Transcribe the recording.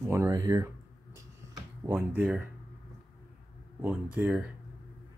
One right here, one there, one there.